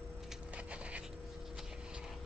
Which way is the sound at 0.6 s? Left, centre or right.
Centre.